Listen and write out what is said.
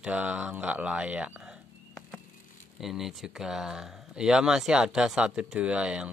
Udah nggak layak. Ini juga ya masih ada satu dua yang.